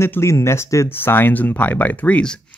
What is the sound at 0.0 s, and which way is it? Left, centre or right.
Speech, left.